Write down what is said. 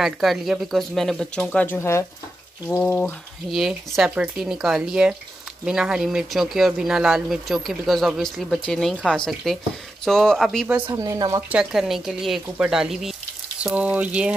Add कर लिया because मैंने बच्चों का जो है वो ये सेपरेटली निकाल लिया है बिना हरी मिर्चों के और बिना लाल मिर्चों के, because obviously बच्चे नहीं खा सकते। सो अभी बस हमने नमक चेक करने के लिए एक ऊपर डाली हुई। सो ये।